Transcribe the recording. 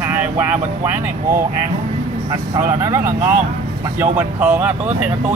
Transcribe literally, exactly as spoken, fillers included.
Hai qua bên quán này mua ăn, thật sự là nó rất là ngon. Mặc dù bình thường á, tôi thì tôi.